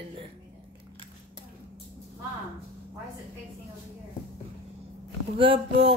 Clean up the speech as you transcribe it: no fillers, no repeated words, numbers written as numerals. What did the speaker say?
Mom, why is it facing over here? Pekepok.